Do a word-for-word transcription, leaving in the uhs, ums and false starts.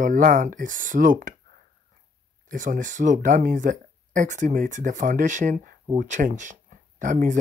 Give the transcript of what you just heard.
Your land is sloped, it's on a slope, that means the estimate, the foundation will change. That means